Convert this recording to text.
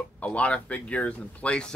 A lot of figures and playset.